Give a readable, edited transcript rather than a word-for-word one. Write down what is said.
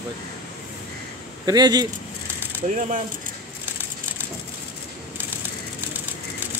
Kareena ji. Kareena ma'am.